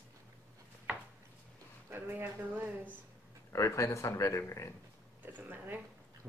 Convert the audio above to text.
What do we have to lose? Are we playing this on red or green? Doesn't matter.